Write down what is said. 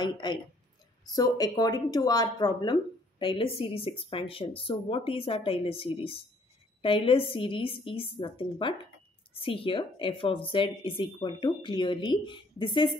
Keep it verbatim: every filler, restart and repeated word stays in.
I. So according to our problem, Taylor series expansion. So what is our Taylor series? Taylor series is nothing but, see here, f of z is equal to, clearly this is